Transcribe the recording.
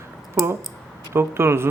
Bu doktorunuzun